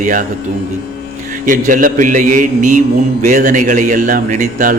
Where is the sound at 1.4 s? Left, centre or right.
Right.